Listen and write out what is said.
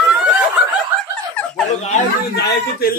বলো গায়ে একটু তেল।